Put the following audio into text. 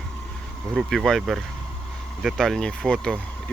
В групі Viber детальні фото.